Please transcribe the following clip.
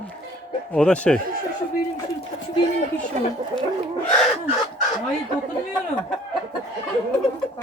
O da şey. Şu benim, şu benimki şu. Hayır, dokunmuyorum.